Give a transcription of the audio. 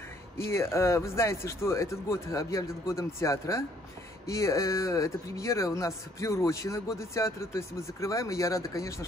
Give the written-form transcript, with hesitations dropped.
И вы знаете, что этот год объявлен годом театра. И эта премьера у нас приурочена году театра, то есть мы закрываем, и я рада, конечно,